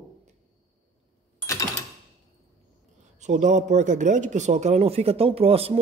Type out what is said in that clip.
Soldar uma porca grande, pessoal, que ela não fica tão próximo.